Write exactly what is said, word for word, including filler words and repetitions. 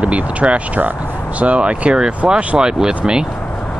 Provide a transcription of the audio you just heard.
To be the trash truck. So I carry a flashlight with me.